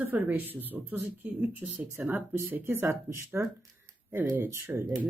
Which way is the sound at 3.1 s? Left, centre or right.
Right.